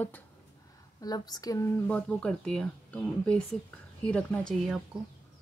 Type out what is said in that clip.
मतलब स्किन बहुत वो करती है, तो बेसिक ही रखना चाहिए आपको।